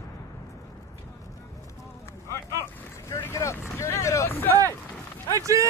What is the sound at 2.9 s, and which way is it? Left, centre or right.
Boat, left.